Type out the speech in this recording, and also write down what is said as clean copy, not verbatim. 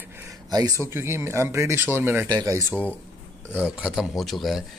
ISO, क्योंकि I am pretty sure मेरा take ISO ख़त्म हो चुका है।